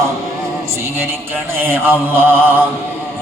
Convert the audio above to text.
സ്വീകരിക്കണേ അല്ലാ.